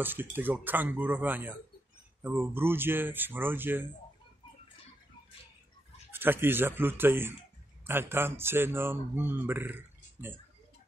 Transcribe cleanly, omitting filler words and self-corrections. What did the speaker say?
Tego kangurowania. No bo w brudzie, w smrodzie, w takiej zaplutej altance, no brr, nie.